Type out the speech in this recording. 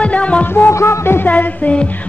Them a smoke up the sense.